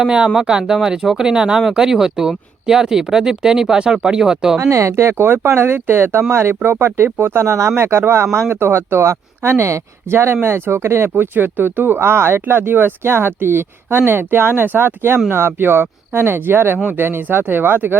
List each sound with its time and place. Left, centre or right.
0.3 s speech: centre
5.1 s speech: right
6.7 s speech: right
11.1 s speech: right
16.7 s speech: right
17.0 s speech: right